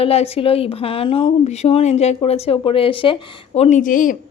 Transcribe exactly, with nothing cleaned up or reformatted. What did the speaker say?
লাগছিল। ইভানও ভীষণ এনজয় করেছে ওপরে এসে, ও নিজেই।